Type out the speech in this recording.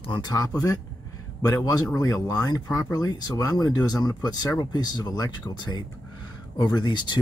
on top of it, but it wasn't really aligned properly. So what I'm going to do is I'm going to put several pieces of electrical tape over these two.